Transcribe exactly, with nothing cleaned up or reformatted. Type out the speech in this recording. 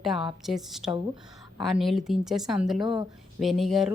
Of చేసి stove ఆ నీళ్ళు దించేసి అందులో వెనిగరు.